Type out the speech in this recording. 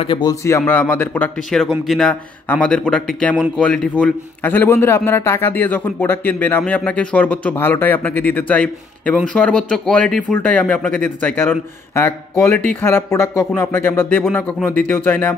আপনাকে বলছি আমরা আমাদের প্রোডাক্টটি সেরকম কিনা, আমাদের প্রোডাক্টটি কেমন কোয়ালিটিফুল। আসলে বন্ধুরা, আপনারা টাকা দিয়ে যখন প্রোডাক্ট কিনবেন, আমি আপনাকে সর্বোচ্চ ভালোটাই আপনাকে দিতে চাই এবং সর্বোচ্চ কোয়ালিটিফুলটাই আমি আপনাকে দিতে চাই, কারণ কোয়ালিটি খারাপ প্রোডাক্ট কখনো আপনাকে আমরা দেবো না, কখনো দিতেও চাই না।